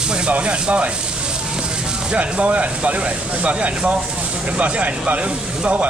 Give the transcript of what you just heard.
两包，两包来，这两包，两包六来，两包，两包，两包，两包六，两包。